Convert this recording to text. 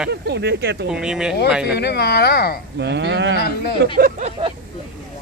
พรุ่งนี้แก้ตัว พรุ่งนี้มี โอ้ย ใหม่นะ ฟิลได้มาแล้ว มา ฟิลชนะเลิศ